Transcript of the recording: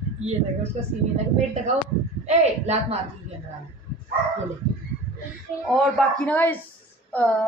ये देखो उसका सीने तक पेट दिखाओ, ए लात मार दी कैमरा ये ले। और बाकी ना इस।